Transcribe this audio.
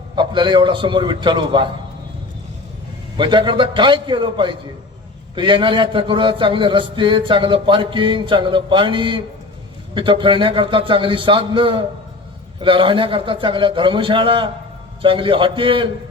आपल्याला एवढा समोर विठ्ठल उभा आहे. मग त्याकरता काय केलं पाहिजे? तर येणाऱ्या यात्रेकरूला चांगले रस्ते, चांगलं पार्किंग, चांगलं पाणी, तिथं फिरण्याकरता चांगली साधनं, राहण्याकरता चांगल्या धर्मशाळा, चांगली हॉटेल.